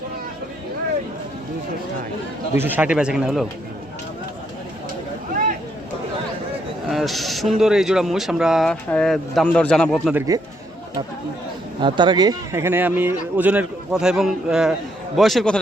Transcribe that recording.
260-এ বেচা কিনা হলো। সুন্দর এই জোড়া মোষ, আমরা দাম দর জানাবো আপনাদেরকে। তার আগে এখানে আমি ওজনের কথা এবং বয়সের কথা।